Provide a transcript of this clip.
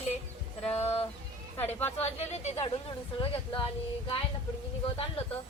तर 5:30 वाजलेले ते झाडून झाडून सगळं घेतलं आणि गायला पण मी गवत आणलं होतं.